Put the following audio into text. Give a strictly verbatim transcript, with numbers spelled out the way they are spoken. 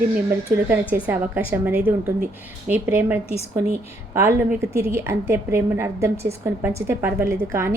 మిమ్మల్ని చులకన చేసే అవకాశం అనేది ఉంటుంది. మీ ప్రేమను తీసుకొని వాళ్ళు మీకు తిరిగి అంతే ప్రేమను అర్థం చేసుకొని పంచితే పర్వాలేదు. కానీ.